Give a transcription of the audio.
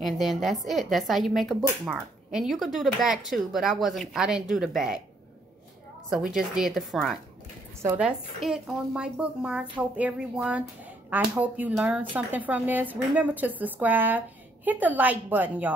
And then that's it. That's how you make a bookmark. And you could do the back too, but I didn't do the back. So we just did the front. So that's it on my bookmarks. I hope you learned something from this. Remember to subscribe. Hit the like button, y'all.